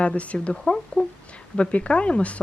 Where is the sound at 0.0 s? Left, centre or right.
Left.